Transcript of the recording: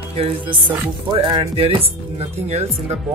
Here is the subwoofer and there is nothing else in the box.